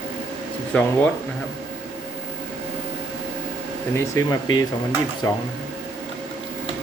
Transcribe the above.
12 โวลต์นะครับ ตัวนี้ซื้อมาปี 2022 นะครับ